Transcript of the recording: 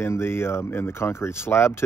In the concrete slab.